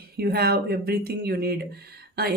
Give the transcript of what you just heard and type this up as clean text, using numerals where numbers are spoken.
You have everything you need.